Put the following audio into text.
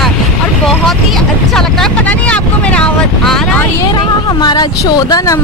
और बहुत ही अच्छा लगता है। पता नहीं आपको मेरा आवाज आ रहा है। ये रहा हमारा 14 नंबर।